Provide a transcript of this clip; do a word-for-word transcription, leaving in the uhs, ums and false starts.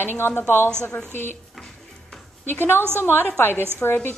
On the balls of her feet. You can also modify this for a beginner.